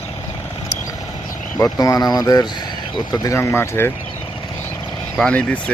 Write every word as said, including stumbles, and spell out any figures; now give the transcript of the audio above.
বর্তমান আমাদের উত্তর দিঘাং মাঠে পানি দিচ্ছে।